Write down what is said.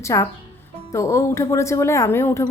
চাপ। তো ও উঠে পড়েছে বলে আমিও উঠে।